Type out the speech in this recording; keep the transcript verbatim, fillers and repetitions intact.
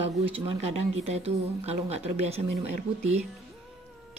Bagus, cuman kadang kita itu kalau nggak terbiasa minum air putih.